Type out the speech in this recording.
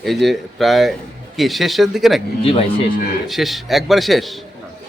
এই যে প্রায় কি শেষের দিকে নাকি? জি ভাই, শেষ। শেষ, একবারে শেষ।